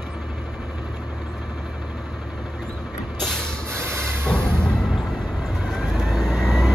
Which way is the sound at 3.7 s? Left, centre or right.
Right.